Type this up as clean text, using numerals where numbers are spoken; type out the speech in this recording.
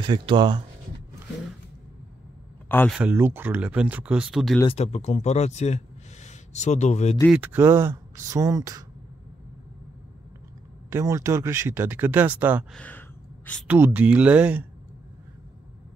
Efectua altfel lucrurile, pentru că studiile astea pe comparație s-au dovedit că sunt de multe ori greșite. Adică de asta studiile